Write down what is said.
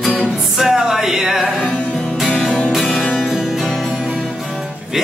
Целое.